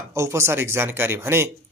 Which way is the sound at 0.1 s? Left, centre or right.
Right.